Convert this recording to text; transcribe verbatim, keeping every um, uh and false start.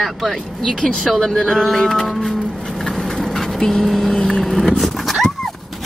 But you can show them the little um, label. The.